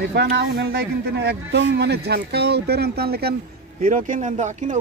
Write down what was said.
Nepa na bu nel dai kin tana ekdom mane jhalkao uteran tan lekan hero kin, endo akina